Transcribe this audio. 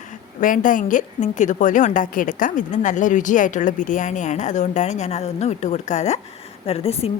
വേണ്ടെങ്കിൽ നിങ്ങൾക്ക് ഇതുപോലെ ഉണ്ടാക്കിയെടുക്കാം. ഇതിന് നല്ല രുചിയായിട്ടുള്ള ബിരിയാണിയാണ്. അതുകൊണ്ടാണ് ഞാൻ അതൊന്നും ഇട്ട് കൊടുക്കാതെ വെറുതെ.